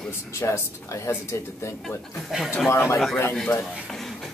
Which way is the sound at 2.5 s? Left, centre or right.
Left.